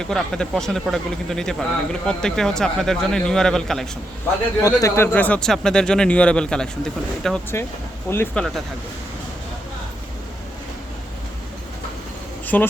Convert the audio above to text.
করে আপনাদের পছন্দের প্রোডাক্টগুলো কিন্তু নিতে পারবেন। এগুলো প্রত্যেকটা হচ্ছে আপনাদের জন্য new arrival collection. প্রত্যেকটা ড্রেস হচ্ছে আপনাদের জন্য new arrival collection. দেখুন, এটা হচ্ছে অলিভ কালারটা থাকবে। 1600।